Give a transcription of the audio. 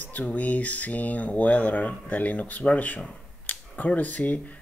To be seen whether the Linux version, courtesy.